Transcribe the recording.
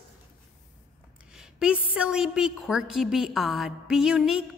Be silly, be quirky, be odd, be unique,